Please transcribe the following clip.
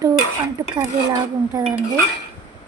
అంటు curry లాగా ఉంటుందండి.